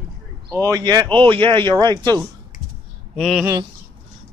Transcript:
Oh yeah, you're right too. Mm-hmm.